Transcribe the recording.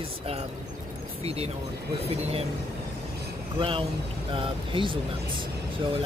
He's feeding on, we're feeding him ground hazelnuts. So.